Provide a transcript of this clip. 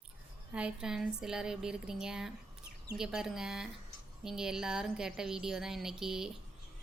Hi friends, எல்லோரும் எப்படி இருக்கிறீங்க? இங்கே பாருங்கள், நீங்கள் எல்லோரும் கேட்ட வீடியோ தான் இன்றைக்கி.